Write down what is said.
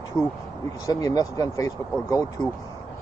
You can send me a message on Facebook or go to